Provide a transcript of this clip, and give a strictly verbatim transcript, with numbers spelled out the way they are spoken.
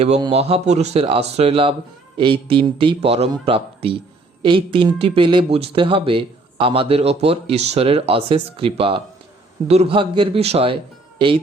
এবং মহাপুরুষের আশ্রয় লাভ, এই তিনটিই পরম প্রাপ্তি। এই তিনটি পেলে বুঝতে হবে আমাদের ওপর ঈশ্বরের অশেষ কৃপা। দুর্ভাগ্যের বিষয়, এই।